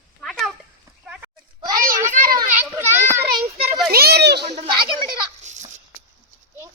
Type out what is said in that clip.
Not out. ನೀರು.